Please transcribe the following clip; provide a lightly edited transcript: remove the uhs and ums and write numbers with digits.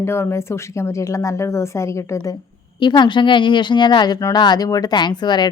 എന്റെ ഓർമ്മയിൽ സൂക്ഷിക്കാൻ പറ്റിയിട്ടുള്ള നല്ലൊരു ദിവസമായിരിക്കും കേട്ടോ ഇത്. ഈ ഫംഗ്ഷൻ കഴിഞ്ഞ ശേഷം ഞാൻ രാജേട്ടനോട് ആദ്യം പോയിട്ട് thanks പറയാം.